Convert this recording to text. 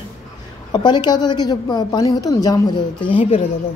और पहले क्या होता था कि जो पानी होता ना जाम हो जाता था, यहीं पे रह जाता था।